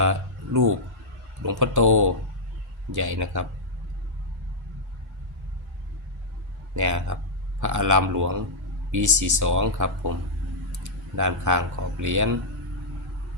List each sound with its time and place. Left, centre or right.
0.0 s a sound: right
1.5 s speech: right
6.7 s speech: right